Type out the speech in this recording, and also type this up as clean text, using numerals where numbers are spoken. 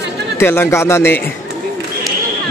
तेलंगाना ने।